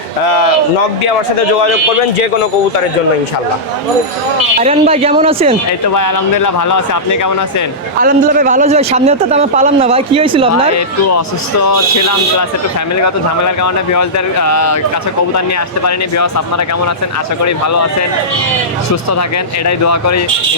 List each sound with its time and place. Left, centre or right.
4.6 s a man's voice: centre
5.9 s speech: left
8.0 s a man's voice: right
13.0 s speech: left
15.8 s speech: left
19.6 s speech: left